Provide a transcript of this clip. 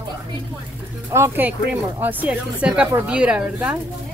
Ok, Creemore. Oh, sí, aquí cerca por Buda, ¿verdad?